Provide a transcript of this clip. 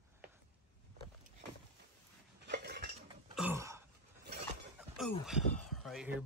Oh, right here.